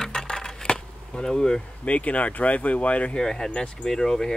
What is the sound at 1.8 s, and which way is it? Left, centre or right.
Speech, left.